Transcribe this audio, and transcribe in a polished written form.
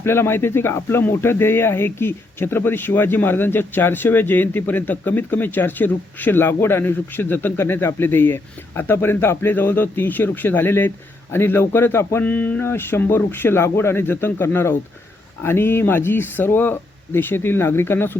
आपल्याला माहिती आहे की आपलं मोठं ध्येय आहे की छत्रपती शिवाजी महाराजांच्या 400व्या जयंतीपर्यंत कमीत कमी 400 वृक्ष लागवड आणि वृक्ष जतन करण्याचे आपले ध्येय आहे. आतापर्यंत आपले जवळजवळ 300 वृक्ष झालेले आहेत आणि लवकरच आपण 100 वृक्ष लागवड आणि जतन करणार आहोत. आणि माझी सर्व देशातील नागरिकांना.